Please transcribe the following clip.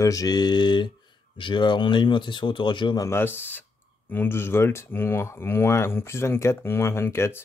J'ai mon alimentation autoradio, ma masse, mon 12 volts, mon plus 24, mon moins 24.